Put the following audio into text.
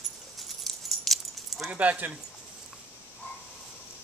Bring it back to me.